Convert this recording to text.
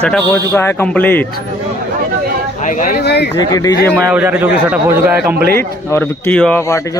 Setup हो चुका है कंप्लीट। जेके डीजे माया बाजार जो कि सेटअप हो चुका है कंप्लीट। और विक्की बाबा पार्टी।